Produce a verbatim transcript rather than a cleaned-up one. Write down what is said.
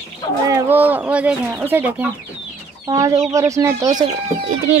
वो वो देखें, उसे देखें, वहाँ से ऊपर उसने दो सौ इतनी।